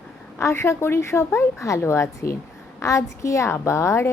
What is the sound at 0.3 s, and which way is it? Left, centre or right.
A woman's voice, left.